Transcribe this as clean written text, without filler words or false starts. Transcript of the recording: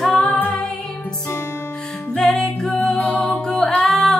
Time to let it go, go out.